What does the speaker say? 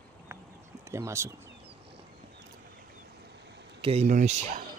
Kita masuk ke Indonesia.